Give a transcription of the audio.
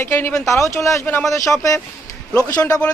পাইকারি নেবেন তারাও চলে আসবেন আমাদের শপে। লোকেশনটা বলে।